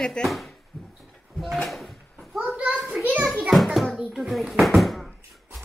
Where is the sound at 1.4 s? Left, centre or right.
Centre.